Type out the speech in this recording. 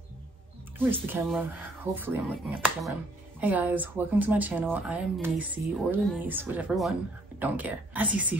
Where's the camera? Hopefully I'm looking at the camera. Hey guys, welcome to my channel. I am Nisi or Lanice, whichever one, I don't care. As you see